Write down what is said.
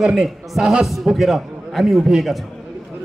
गर्ने साहस बोकेर हामी उभिएका छौँ।